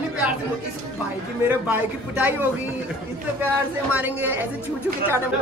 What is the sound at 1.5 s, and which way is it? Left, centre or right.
Speech, centre.